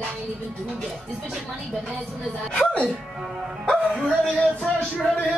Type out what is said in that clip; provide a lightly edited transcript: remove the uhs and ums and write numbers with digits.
Honey. You heard it here first. You heard it here.